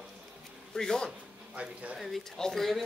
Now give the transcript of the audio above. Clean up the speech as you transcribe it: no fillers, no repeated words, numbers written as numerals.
Where are you going? Ivy Tech. Ivy Tech. All three of you?